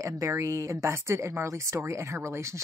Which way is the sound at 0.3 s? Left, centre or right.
Right.